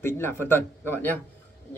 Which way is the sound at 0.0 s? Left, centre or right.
Centre.